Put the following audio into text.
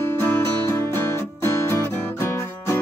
(no speech)